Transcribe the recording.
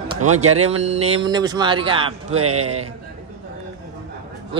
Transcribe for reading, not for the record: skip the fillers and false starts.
Emang jare meneh wis mari kabeh.